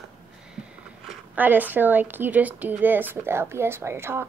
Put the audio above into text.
I just feel like you just do this with LPS while you're talking.